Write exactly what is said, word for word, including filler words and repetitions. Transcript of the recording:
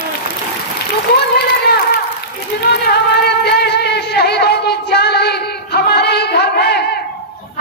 सुकून मिलेगा कि जिन्होंने हमारे देश के शहीदों की जान ली, हमारे ही घर में।